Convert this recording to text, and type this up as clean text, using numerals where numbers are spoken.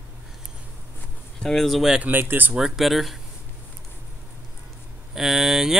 Tell me there's a way I can make this work better. And yeah.